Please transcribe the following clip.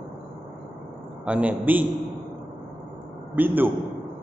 અને બી બિંદુ.